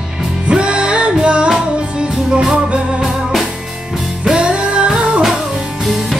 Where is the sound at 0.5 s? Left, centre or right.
Right; by 3.5 s centre.